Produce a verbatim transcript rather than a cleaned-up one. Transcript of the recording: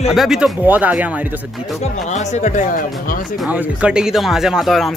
अबे अभी तो बहुत आ गया हमारी तो सब्जी तो। वहां से कटेगा, वहां से हाँ कटेगी तो वहां से, वहां तो आराम।